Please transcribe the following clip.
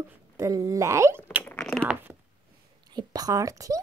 the lake to have a party.